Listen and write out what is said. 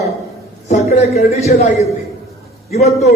ಸಕ್ಕರೆ ಕಂಡೀಷನ್ ಆಗಿರಲಿ, ಇವತ್ತು.